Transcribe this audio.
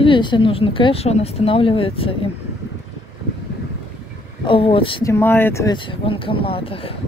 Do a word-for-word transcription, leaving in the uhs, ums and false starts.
Или если нужен кэш, он останавливается и вот снимает в этих банкоматах.